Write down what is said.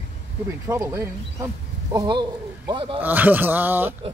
You'll be in trouble then. Come. Oh, bye-bye.